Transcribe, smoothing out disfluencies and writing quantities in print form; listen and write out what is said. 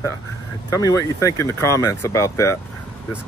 Tell me what you think in the comments about that. This